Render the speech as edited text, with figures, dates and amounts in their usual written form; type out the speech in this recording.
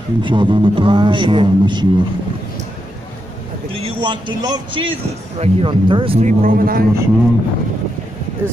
שאוהבים את ישוע המשיח. Do you want to love Jesus? Right here on 3rd Street Promenade.